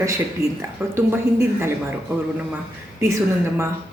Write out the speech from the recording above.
ಶೆಟ್ಟಿ ಅಂತ. ಅವರು ತುಂಬ ಹಿಂದಿನ ತಲೆಮಾರು. ಅವರು ನಮ್ಮ ಟಿ ಸುನಂದಮ್ಮ.